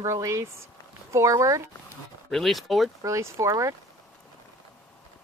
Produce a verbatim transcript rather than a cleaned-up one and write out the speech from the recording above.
Release forward. Release forward. Release forward.